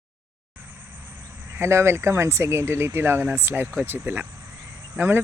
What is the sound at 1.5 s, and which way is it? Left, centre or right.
Speech, right.